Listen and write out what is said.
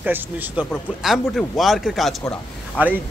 কাশ্মীর সুতার উপর ফুল এমব্রয়ডারি ওয়ার্কের কাজ করা। আর এই